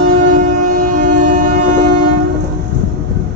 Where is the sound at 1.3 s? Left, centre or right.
Right.